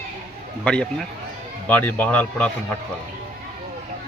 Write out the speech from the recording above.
বাড়ি আপনার? বাড়ি বাহাড়াল পুরাতন হাটখোলা।